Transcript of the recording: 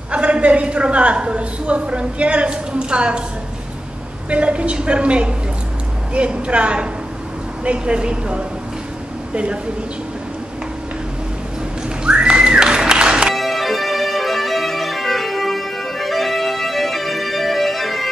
Avrebbe ritrovato la sua frontiera scomparsa, quella che ci permette di entrare nei territori della felicità.